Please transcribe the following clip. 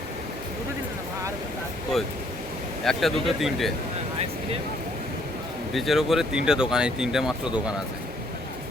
কই একটা দুটো তিনটে, বিচের উপরে তিনটে দোকান, এই তিনটে মাত্র দোকান আছে।